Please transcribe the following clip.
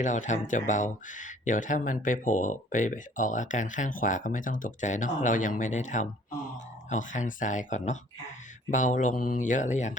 เราทำจะเบา เดี๋ยวถ้ามันไปโผล่ไปออกอาการข้างขวาก็ไม่ต้องตกใจเนาะเรายังไม่ได้ทำเอาข้างซ้ายก่อนเนาะ เบาลงเยอะหรือยัง?